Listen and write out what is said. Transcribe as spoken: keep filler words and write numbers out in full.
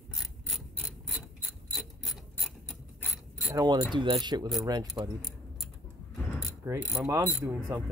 I don't want to do that shit with a wrench, buddy. Great. My mom's doing something.